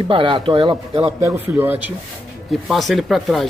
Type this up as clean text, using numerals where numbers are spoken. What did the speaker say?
Barato, ó, ela pega o filhote e passa ele para trás.